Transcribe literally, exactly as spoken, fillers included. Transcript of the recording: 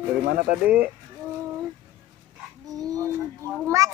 Dari mana tadi? Hmm, di, di rumah.